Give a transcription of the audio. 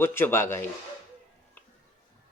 सर्वोच्च बाग आहे.